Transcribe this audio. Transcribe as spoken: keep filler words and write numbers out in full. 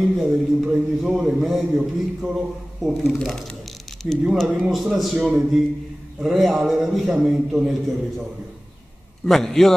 Dell'imprenditore medio, piccolo o più grande. Quindi una dimostrazione di reale radicamento nel territorio. Bene, io